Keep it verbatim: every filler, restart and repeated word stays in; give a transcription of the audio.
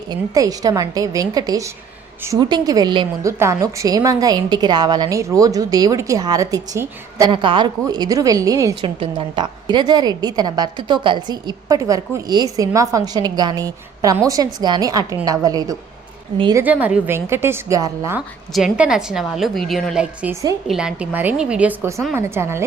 ఎంత ఇష్టం అంటే వెంకటేష్ షూటింగ్కి వెళ్లే ముందు తాను క్షేమంగా ఇంటికి రావాలని రోజు దేవుడికి హారతిచ్చి తన కారుకు ఎదురు వెళ్ళి నిల్చుంటుందంట. నీరజారెడ్డి తన భర్తతో కలిసి ఇప్పటి వరకు ఏ సినిమా ఫంక్షన్కి కానీ ప్రమోషన్స్ కానీ అటెండ్ అవ్వలేదు. నీరజ మరియు వెంకటేష్ గార్ల జంట నచ్చిన వాళ్ళు వీడియోను లైక్ చేసి ఇలాంటి మరిన్ని వీడియోస్ కోసం మన ఛానల్ని.